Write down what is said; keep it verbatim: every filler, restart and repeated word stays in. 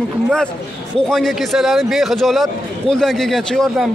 Mumkin emas. Qo'qonga kelsalaring bexijolat qo'ldan kelgancha yordam.